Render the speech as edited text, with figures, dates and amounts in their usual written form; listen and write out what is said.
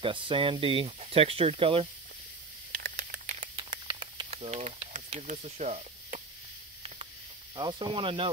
A sandy textured color. So let's give this a shot. I also want to note